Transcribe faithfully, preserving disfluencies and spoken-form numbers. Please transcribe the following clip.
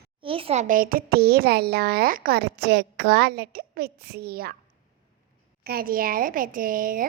ഈ സമയത്ത് തീ നല്ലോണം കുറച്ച് വെക്കുക. എന്നിട്ട് മിക്സ് ചെയ്യുക. കരിയാതെ പ്രത്യേകം.